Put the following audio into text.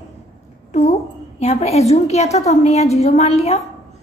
2, यहाँ पर एज्यूम किया था तो हमने यहाँ 0 मान लिया।